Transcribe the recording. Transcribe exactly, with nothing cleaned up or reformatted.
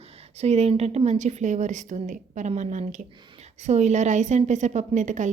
So ఇదేంటంటే మంచి flavour ఇస్తుంది పరమాన్నానికి. సో ఇలా రైస్ అండ్ పెసరపప్పుని అయితే కలిపి.